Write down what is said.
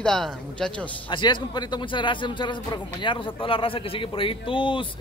Muchachos. Así es, compadrito, muchas gracias por acompañarnos, a toda la raza que sigue por ahí tus